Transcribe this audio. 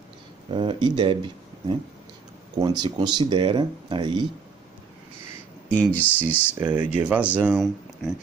IDEB, né? Quando se considera aí índices de evasão, né?